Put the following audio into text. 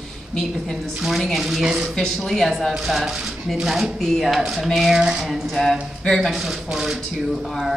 Meet with him this morning, and he is officially, as of midnight, the mayor, and very much look forward to our